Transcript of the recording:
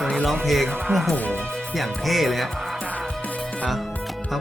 ตัวนี้ร้องเพลง โอ้โห อย่างเท่เลยฮะ อ่ะ